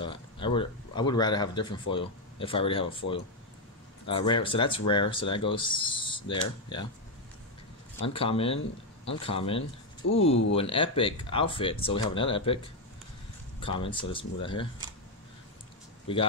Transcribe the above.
I would rather have a different foil if I already have a foil. Rare, so that's rare, so that goes there, yeah. Uncommon, uncommon. Ooh, an epic outfit. So we have another epic. Common, so let's move that here. We got